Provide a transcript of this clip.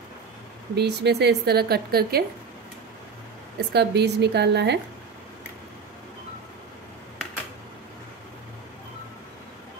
बीच में से इस तरह कट करके इसका बीज निकालना है।